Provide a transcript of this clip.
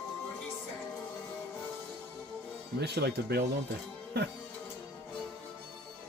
They should like to bail, don't they?